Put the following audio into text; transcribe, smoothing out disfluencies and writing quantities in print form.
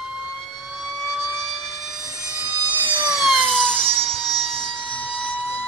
(no speech)